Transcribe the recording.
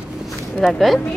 Is that good?